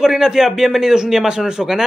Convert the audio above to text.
Ignacia, bienvenidos un día más a nuestro canal.